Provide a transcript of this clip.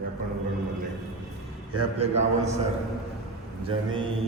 आपण उरणमधले हे आपले गावल सर, ज्यांनी.